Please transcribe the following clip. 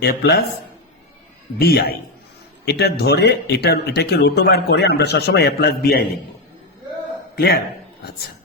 A plus bi। এটা ধরে এটাকে রুট ওভার করে আমরা সবসময় এ প্লাস বিআই লিখব। ক্লিয়ার? আচ্ছা।